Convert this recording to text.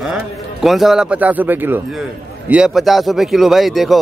कौन सा वाला 50 रुपए किलो? ये 50 रुपए किलो भाई, देखो।